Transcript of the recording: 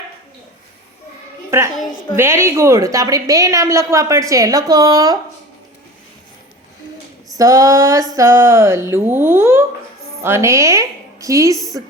Very good. તો આપણે બે નામ લખવા પડશે. લખો, સસલું અને ખીસ.